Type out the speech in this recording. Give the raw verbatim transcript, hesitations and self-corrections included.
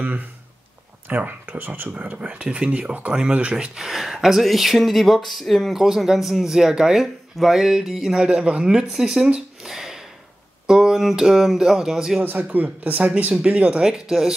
Ja, da ist noch Zubehör dabei. Den finde ich auch gar nicht mal so schlecht. Also ich finde die Box im Großen und Ganzen sehr geil, weil die Inhalte einfach nützlich sind. Und ähm, der, oh, der Rasierer ist halt cool. Das ist halt nicht so ein billiger Dreck. Der ist